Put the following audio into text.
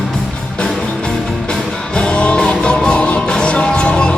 Болото, болото,